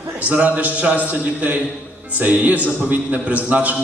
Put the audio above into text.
Заради щастя дітей – це і є заповітне призначення.